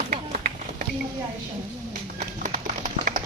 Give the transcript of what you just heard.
Shrimati Ayesha.